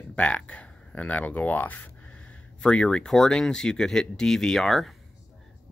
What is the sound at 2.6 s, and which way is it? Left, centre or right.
Speech, centre.